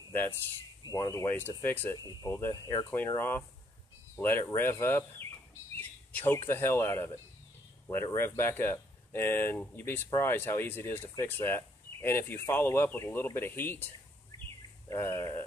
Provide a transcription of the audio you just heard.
That's one of the ways to fix it. You pull the air cleaner off, let it rev up, choke the hell out of it. Let it rev back up. And you'd be surprised how easy it is to fix that. And if you follow up with a little bit of heat,